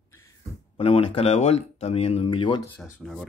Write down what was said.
Ponemos en escala de volt, está midiendo en milivolt, o sea, es una corriente.